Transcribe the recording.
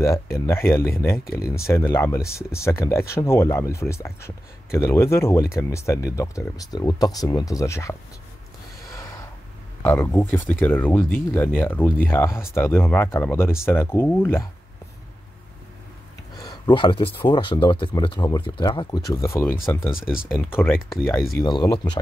الناحية اللي هناك الإنسان اللي عمل ال second action هو اللي عمل ال first action. كده ال weather هو اللي كان مستني الدكتور يا مستر، والطقس ما بينتظرش حد. أرجوك افتكر ال rule دي، لأن ال rule دي هستخدمها معاك على مدار السنة كلها. روح على test 4 عشان دوت تكمله ال homework بتاعك. Which of the following sentence is incorrectly؟ عايزين الغلط مش.